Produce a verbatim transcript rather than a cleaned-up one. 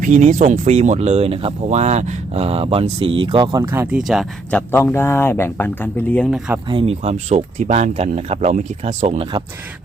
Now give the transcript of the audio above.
นี้ส่งฟรีหมดเลยนะครับ เพราะว่าเอ่อบอนสีก็ค่อนข้างที่จะจับต้องได้แบ่งปันกันไปเลี้ยงนะครับ ให้มีความสุขที่บ้านกันนะครับ เราไม่คิดค่าส่งนะครับ